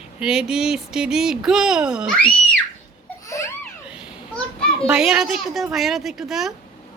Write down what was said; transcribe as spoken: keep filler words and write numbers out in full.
Ready, steady, go. ভাইয়ের হাতে একটু দাও, ভাইয়ের হাতে একটু দাও।